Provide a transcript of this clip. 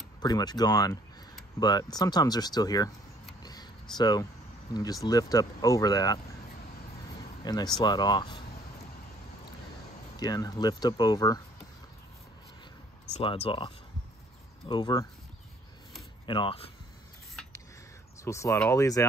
Pretty much gone, but sometimes they're still here. So you can just lift up over that and they slide off. Again, lift up over, slides off, over and off. So we'll slide all these out.